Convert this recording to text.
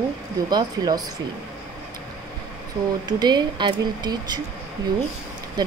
Yoga philosophy. So today I will teach you the